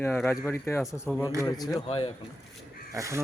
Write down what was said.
রাজবাড়িতে আসার সৌভাগ্য হয়েছে। হয় এখনো। এখনও।